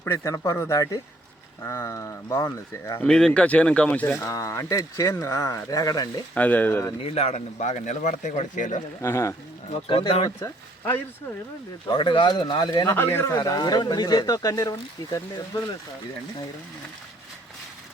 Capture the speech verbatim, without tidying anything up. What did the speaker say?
ఇప్పుడే తినపరు దాటి ఆ, బాగుంది చే- మీది ఇంకా చేను ఇంకా మంచిదా? ఆ, అంటే చేను ఆ, రేగడండి. అదే అదే అదే. నీళ్ళు ఆడండి, బాగా నిలబడతాయి కూడా చేలు. ఆహా. ఒకటి కాదు, నాలుగైనా తీయండి సార్. ఆ, ఇబ్బంది లేదు. మీ చేతితో కన్నీరు ఈ కన్నీరు. ఇదండి.